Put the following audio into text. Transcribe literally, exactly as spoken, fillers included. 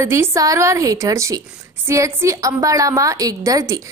દર્દી સારવાર હેઠળ છે. સીએચસી અંબાડામાં એક દર્દી.